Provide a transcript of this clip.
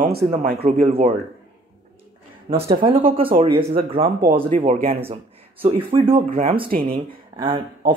In the microbial world. Now, Staphylococcus aureus is a gram-positive organism. So if we do a gram staining and of